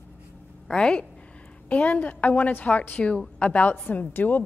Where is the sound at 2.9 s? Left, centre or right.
Left.